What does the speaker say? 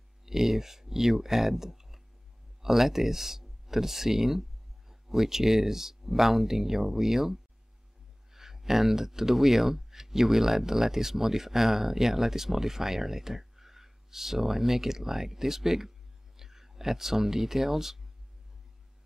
If you add a lattice to the scene, which is bounding your wheel, and to the wheel you will add the lattice modifier later. So I make it like this big, add some details.